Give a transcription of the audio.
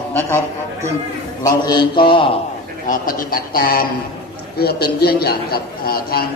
นะครับซึ่งเราเองก็ ปฏิบัติตามเพื่อเป็นเยี่ยงอย่างกับทาง